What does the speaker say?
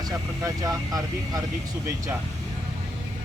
अशा प्रकारच्या हार्दिक हार्दिक शुभेच्छा.